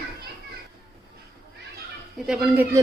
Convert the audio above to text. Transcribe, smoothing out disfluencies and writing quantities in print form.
इथे आपण घेतले.